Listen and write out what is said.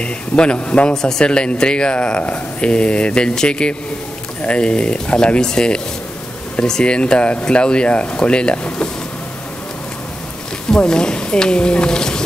Bueno, vamos a hacer la entrega del cheque a la vicepresidenta Claudia Colella. Bueno,